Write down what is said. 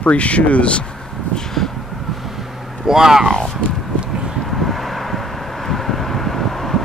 Free shoes. Wow.